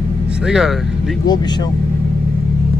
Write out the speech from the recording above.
Isso aí, galera. Ligou o bichão.